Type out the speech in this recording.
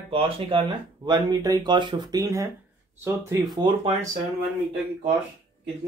Cost निकालना है। 1 metre की कॉस्ट 15 है, सो 4.71 मीटर की कॉस्ट कितनी।